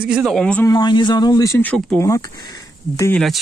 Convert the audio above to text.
Çizgisi de omzumla aynı hizada olduğu için çok boğunak değil açıkçası.